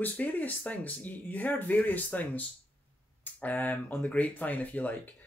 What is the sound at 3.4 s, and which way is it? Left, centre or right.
Speech, left.